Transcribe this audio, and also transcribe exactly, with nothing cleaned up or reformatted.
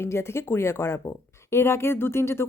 India থেকে courier করাবো। এর আগে দু তিনটে।